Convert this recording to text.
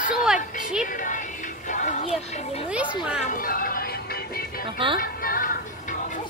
Сочи приехали мы с мамой. Ага.